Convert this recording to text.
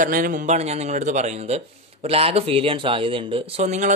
വരുന്നതിന് മുമ്പാണ് ഞാൻ നിങ്ങളുടെ അടുത്ത് പറയുന്നത്, ഒരു ലാഗ് ഫീൽ ചെയ്യാൻ സാധ്യതയുണ്ട്. സോ നിങ്ങൾ